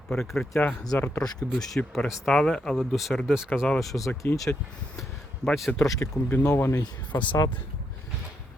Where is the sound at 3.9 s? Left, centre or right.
Left.